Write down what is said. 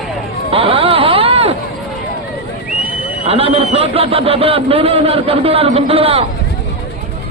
ఆహా! అన్నా, మీరు కోట్ల మీరే ఉన్నారు కమిటీ వారు గుంపులుగా.